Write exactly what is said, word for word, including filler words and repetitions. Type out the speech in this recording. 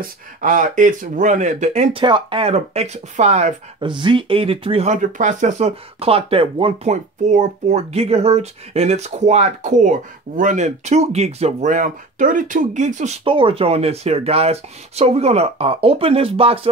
Uh, it's running the Intel Atom X five Z eighty-three hundred processor, clocked at one point four four gigahertz, and it's quad core, running two gigs of RAM, thirty-two gigs of storage on this here, guys. So we're gonna uh, open this box up.